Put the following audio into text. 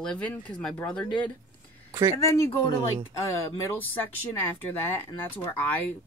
Live in, because my brother did. Quick. And then you go to, like, a middle section after that, and that's where I